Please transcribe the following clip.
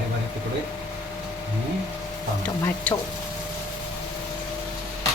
बारीक तुकडे आणि टोमॅटो. टोमॅटो.